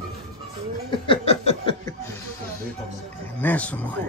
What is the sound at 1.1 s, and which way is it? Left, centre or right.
Laughter, centre.